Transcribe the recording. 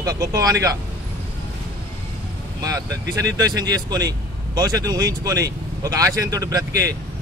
ఒక గొప్పవానిగా మా దిశ నిర్దేశం చేసుకొని భవిష్యత్తును ఊహించుకొని ఒక ఆశయంతో బ్రతికే.